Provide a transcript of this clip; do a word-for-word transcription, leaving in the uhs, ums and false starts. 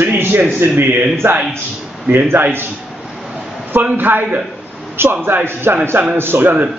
力线是连在一起，连在一起，分开的，撞在一起，像像那个手这样子。